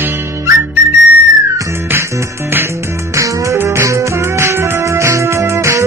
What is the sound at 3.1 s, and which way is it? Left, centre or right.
Music, right.